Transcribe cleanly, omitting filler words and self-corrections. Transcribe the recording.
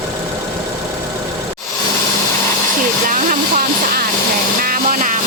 ฉีดล้างทำความสะอาดแผงหน้าหม้อน้ำ